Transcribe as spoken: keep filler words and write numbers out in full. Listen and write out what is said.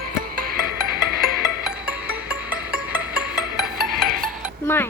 ไม่